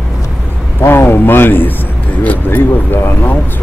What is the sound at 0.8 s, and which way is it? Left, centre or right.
Speech, left.